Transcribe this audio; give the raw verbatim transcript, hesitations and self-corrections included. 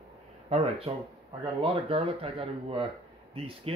All right, so I got a lot of garlic I got to uh, de-skin.